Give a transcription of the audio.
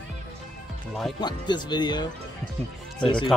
Like this video. Leave a